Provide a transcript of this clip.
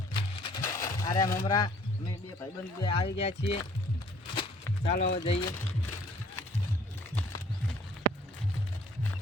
અરે મમરા, અમે બે ભાઈબંધ બે આવી ગયા છીએ. ચાલો હવે જઈએ.